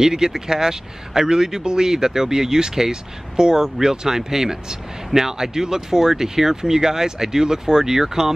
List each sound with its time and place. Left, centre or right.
0.0 s speech: centre